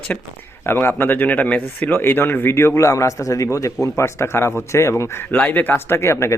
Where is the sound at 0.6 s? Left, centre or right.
Left.